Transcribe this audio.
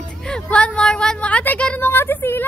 One more, one more. Ate, ganun mo nga si Sila.